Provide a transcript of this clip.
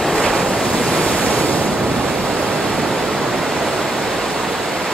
(no speech)